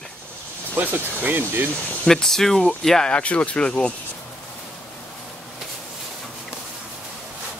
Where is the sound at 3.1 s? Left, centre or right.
Left.